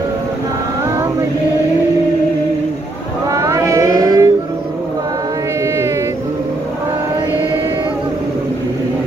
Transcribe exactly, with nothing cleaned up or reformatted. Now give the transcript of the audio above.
نام جی۔ واہگرو واہگرو واہگرو۔